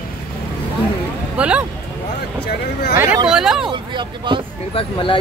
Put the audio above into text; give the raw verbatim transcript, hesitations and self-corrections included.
बोलो, अरे बोलो। आपके पास? मेरे पास मलाई।